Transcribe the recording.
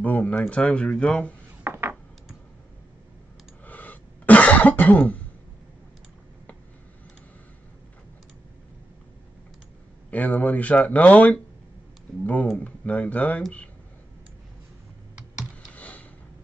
Boom, 9 times. Here we go. And the money shot 9. Boom, 9 times.